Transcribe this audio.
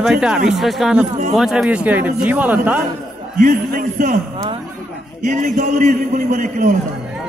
Aytaman, hech qachon quvonchga berish kerak deb jiyib oladi-da. 100 ming so'm. 50 dollar 100 ming puling bor, ikkala olasan.